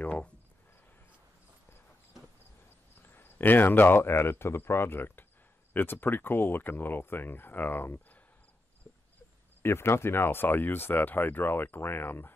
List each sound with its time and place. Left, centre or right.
0.0 s speech: centre
3.1 s speech: left
9.6 s speech: left